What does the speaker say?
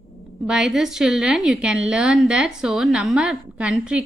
By this, children, you can learn that. So நம்ம country.